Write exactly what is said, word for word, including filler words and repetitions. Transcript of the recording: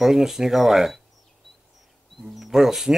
Половина снеговая. Был снег.